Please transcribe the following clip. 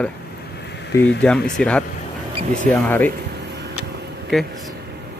Di jam istirahat di siang hari. Oke.